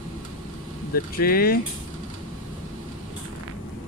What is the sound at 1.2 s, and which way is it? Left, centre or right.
Speech, left.